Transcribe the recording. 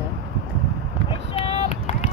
Nice job.